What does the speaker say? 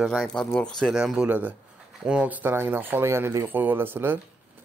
Rang подбор qilsanglar ham bo'ladi. 16 ta rangdan xohlaganinglarga qo'yib olasizlar.